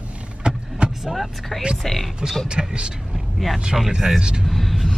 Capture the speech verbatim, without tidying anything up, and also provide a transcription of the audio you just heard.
So that's crazy. It's got taste. Yeah, Stronger taste.